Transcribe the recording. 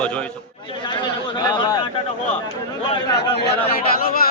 જોઈ શકો.